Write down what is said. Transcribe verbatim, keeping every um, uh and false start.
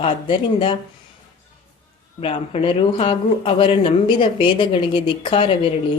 ಆದ್ದರಿಂದ ಬ್ರಾಹ್ಮಣರು ಹಾಗೂ ಅವರು ನಂಬಿದ ವೇದಗಳಿಗೆ ಧಿಕ್ಕಾರವಿರಲಿ.